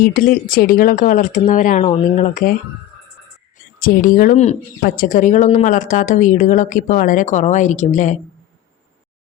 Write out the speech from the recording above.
വീട്ടിൽ ചെടികളൊക്കെ വളർത്തുന്നവരാണോ നിങ്ങളൊക്കെ? ചെടികളും പച്ചക്കറികളൊന്നും വളർത്താത്ത വീടുകളൊക്കെ ഇപ്പോൾ വളരെ കുറവായിരിക്കും അല്ലേ?